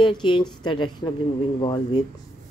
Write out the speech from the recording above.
Change the direction of the moving ball with.